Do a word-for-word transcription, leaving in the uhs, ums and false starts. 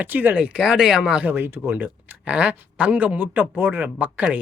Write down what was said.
கட்சிகளை கேடயமாக வைத்துக்கொண்டு தங்க முட்டை போடுற மக்களை.